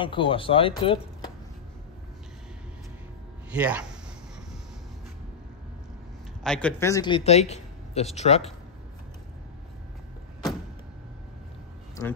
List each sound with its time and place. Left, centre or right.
0.0 s speech: centre
3.5 s speech: centre
6.4 s speech: centre